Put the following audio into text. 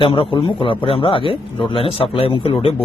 আমরা খুলবো, খোলার পরে আমরা আগে লোড লাইনে সাপ্লাই এবং লোডে।